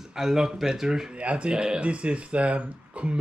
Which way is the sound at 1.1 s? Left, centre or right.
Right.